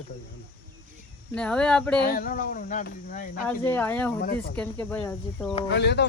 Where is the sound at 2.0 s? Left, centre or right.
Left.